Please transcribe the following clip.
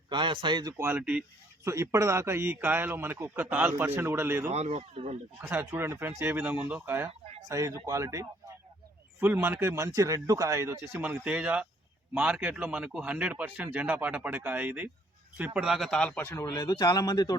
కాయ size quality. So ఇప్పటిదాకా ఈ కాయలో మనకు ఒక్క తాల్ పర్సెంట్ కూడా లేదు. ఒకసారి చూడండి ఫ్రెండ్స్, ఏ విధంగా ఉందో కాయ size quality. Full మనకి మంచి రెడ్ కాయ. ఇది వచ్చేసి మనకి తేజ మార్కెట్లో మనకు 100% జెండా పాట పడే కాయ ఇది. సో ఇప్పటిదాకా తాల్ పర్సెంట్ కూడా లేదు. చాలా మంది.